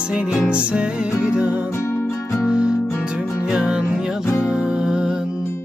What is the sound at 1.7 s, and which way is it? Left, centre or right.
Music, left.